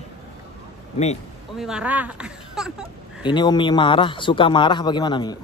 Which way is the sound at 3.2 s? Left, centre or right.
Centre.